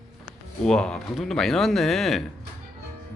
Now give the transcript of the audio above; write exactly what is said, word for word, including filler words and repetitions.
우와, 방통도 많이 나왔네.